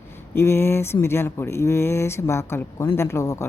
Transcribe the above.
ఇవి వేసి మిరియాల పొడి ఇవి వేసి బాగా కలుపుకొని దాంట్లో ఒక.